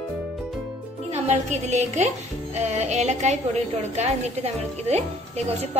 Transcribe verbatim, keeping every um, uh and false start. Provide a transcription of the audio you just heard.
ഇനി നമ്മൾക്ക് ഇതിലേക്ക് ഏലക്കായ് പൊടി ഇട്ട് കൊടുക്കാം. എന്നിട്ട് നമ്മൾക്കിത് കുറച്ച്.